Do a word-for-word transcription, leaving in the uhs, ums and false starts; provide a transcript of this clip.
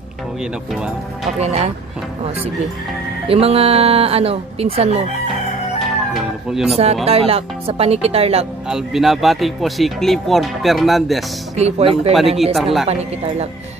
Okay na po, ma'am. Okay na? O, sige. Yung mga, ano, pinsan mo. Yun na po, yun na sa po, ma'am. Tarlac, sa Paniqui Tarlac. Al binabati po si Clifford Fernandez Clifford ng Paniqui Fernandez ng Tarlac. Paniqui Tarlac.